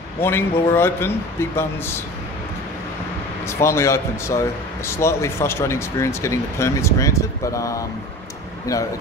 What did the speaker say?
Morning, well, we're open. Big Bunn's, it's finally open, so a slightly frustrating experience getting the permits granted, but you know,